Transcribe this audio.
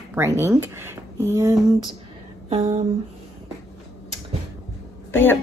Raining. And but yeah,